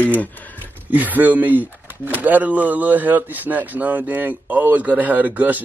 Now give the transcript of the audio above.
You feel me? You got a little healthy snacks now and then. Always got to have the gushers.